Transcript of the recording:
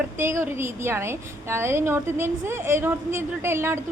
പ്രത്യേക ഒരു രീതിയാണ്. അതായത് നോർത്ത് ഇന്ത്യൻസിലോട്ട് എല്ലായിടത്തും.